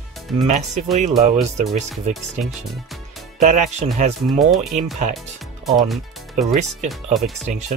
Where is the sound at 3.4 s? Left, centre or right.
Right.